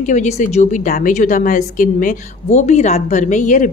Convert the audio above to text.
की वजह से जो भी डैमेज होता है हमारे स्किन में वो भी रात भर में ये।